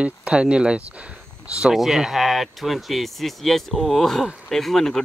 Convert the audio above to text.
Thaij nej lais saum. 26 years old.